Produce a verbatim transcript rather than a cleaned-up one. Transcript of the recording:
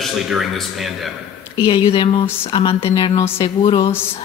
During this pandemic. Y ayudemos a mantenernos seguros.